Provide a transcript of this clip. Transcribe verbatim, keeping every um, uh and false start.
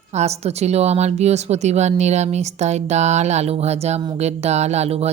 আজ তো ছিল আমার বৃহস্পতিবার নিরামিষ, তাই ডাল, আলু ভাজা, মুগের ডাল, আলু ভাজা।